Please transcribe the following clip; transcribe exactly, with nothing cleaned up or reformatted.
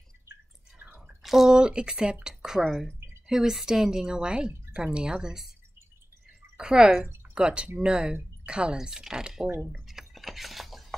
All except Crow, who was standing away from the others. Crow got no colors at all.